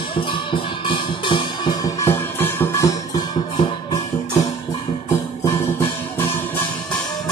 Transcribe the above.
(no speech)